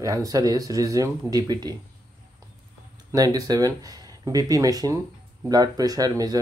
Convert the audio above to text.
Answer is resume DPT. 97, BP machine blood pressure.